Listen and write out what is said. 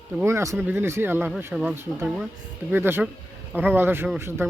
তো বোন, আজকে বিদায় নিচ্ছি। আল্লাহ হাফেজ, সবাই ভালো সুস্থ থাকবেন। তো প্রিয় দর্শক, আপনার ভালো সুস্থ থাকবেন।